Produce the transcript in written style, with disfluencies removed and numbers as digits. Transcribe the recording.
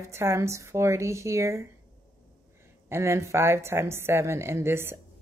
Times 40 here, and then 5 times 7 in this